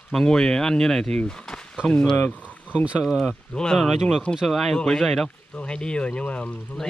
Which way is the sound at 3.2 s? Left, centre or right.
Centre.